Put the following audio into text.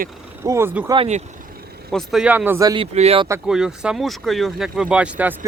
У воздухані постійно заліплює отакою самушкою, як ви бачите.